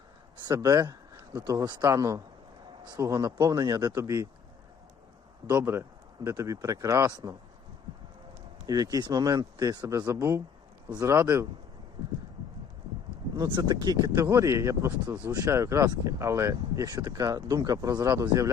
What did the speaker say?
Себе до того стану свого наповнення, де тобі добре, де тобі прекрасно. І в якийсь момент ти себе забув, зрадив. Ну, це такі категорії, я просто згущаю краски, але якщо така думка про зраду з'являється,